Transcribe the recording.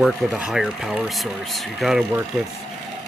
Work with a higher power source. You got to work with